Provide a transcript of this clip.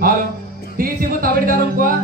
Hello, ti tibu tabidi darom koa.